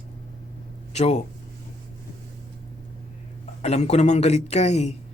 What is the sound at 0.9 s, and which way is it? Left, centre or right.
Speech, left.